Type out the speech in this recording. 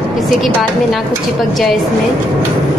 जिससे कि बाद में ना कुछ चिपक जाए इसमें।